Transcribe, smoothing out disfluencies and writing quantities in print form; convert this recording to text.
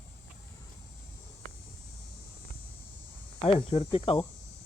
Ayan, swerte ka oh.